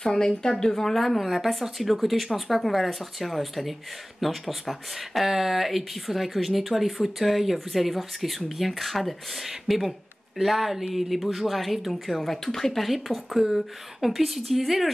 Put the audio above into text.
Enfin, on a une table devant là, mais on n'a pas sorti de l'autre côté. Je pense pas qu'on va la sortir cette année. Non, je pense pas. Et puis, il faudrait que je nettoie les fauteuils. Vous allez voir parce qu'ils sont bien crades. Mais bon, là, les beaux jours arrivent, donc on va tout préparer pour que on puisse utiliser le